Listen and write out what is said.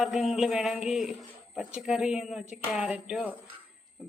വർഗ്ഗങ്ങൾ വേണമെങ്കിൽ പച്ചക്കറി എന്ന് വെച്ചാൽ ക്യാരറ്റോ.